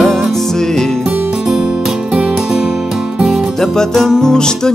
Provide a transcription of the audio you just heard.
Да потому что.